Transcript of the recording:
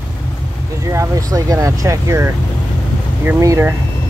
Because you're obviously going to check your meter.